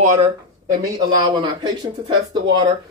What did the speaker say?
Water and me allowing my patient to test the water.